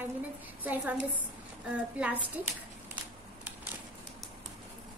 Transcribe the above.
Minutes. So I found this plastic.